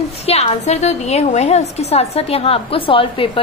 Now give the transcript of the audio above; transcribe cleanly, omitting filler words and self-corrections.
के आंसर तो दिए हुए हैं, उसके साथ साथ यहाँ आपको सॉल्व पेपर।